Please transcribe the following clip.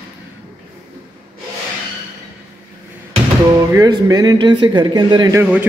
तो viewers, main entrance से घर के अंदर एंटर हो चुके।